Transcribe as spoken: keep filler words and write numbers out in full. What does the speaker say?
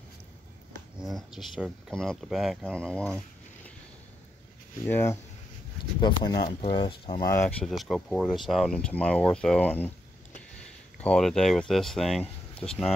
Yeah, just started coming out the back. I don't know why. But yeah, definitely not impressed. I might actually just go pour this out into my ortho and call it a day with this thing. Just not.